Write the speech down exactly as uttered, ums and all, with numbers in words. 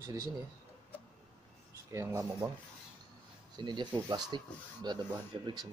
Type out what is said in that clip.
Masih di sini ya. Kayak yang lama banget. Sini dia full plastik, nggak ada bahan fabric sama.